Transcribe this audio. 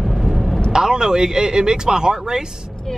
I don't know, it makes my heart race.